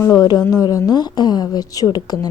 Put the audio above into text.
നമ്മൾ ഓരോന്നോരോന്ന് വെച്ച് കൊടുക്കുന്നുണ്ട്.